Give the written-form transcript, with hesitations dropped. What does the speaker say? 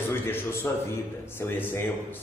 Jesus deixou sua vida, seu exemplo,